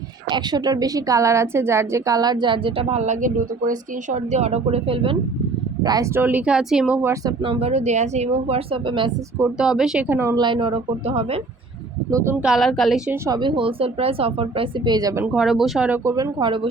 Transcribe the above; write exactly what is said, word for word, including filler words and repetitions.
একশোটার বেশি কালার আছে, যার যে কালার যার যেটা ভালো লাগে দ্রুত করে স্ক্রিনশট দিয়ে অর্ডার করে ফেলবেন। প্রাইসটাও লেখা আছে, ইমো হোয়াটসঅ্যাপ নাম্বারও দেওয়া আছে। ইমো হোয়াটসঅ্যাপে মেসেজ করতে হবে, সেখানে অনলাইন অর্ডার করতে হবে। নতুন কালার কালেকশন সবই wholesale price, offer প্রাইসে পেয়ে যাবেন। ঘরে বসে অর্ডার করবেন, ঘরে বসে।